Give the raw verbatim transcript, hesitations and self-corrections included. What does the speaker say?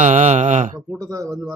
ஆ ஆ. அப்ப கூட்டத்தை வந்து.